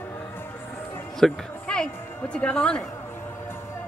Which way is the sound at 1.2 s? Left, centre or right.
Centre.